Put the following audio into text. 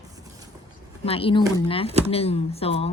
หมากอีนูนนะ หนึ่ง สอง